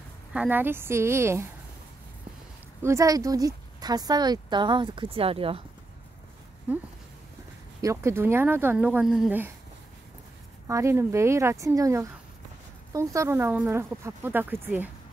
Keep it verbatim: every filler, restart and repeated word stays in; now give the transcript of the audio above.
하나리씨, 의자에 눈이 다 쌓여있다. 그지, 아리야? 응? 이렇게 눈이 하나도 안 녹았는데 아리는 매일 아침 저녁 똥 싸러 나오느라고 바쁘다, 그지?